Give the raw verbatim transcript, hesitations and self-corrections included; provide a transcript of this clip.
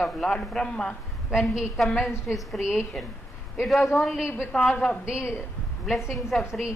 Of Lord Brahma when he commenced his creation. It was only because of the blessings of Sri.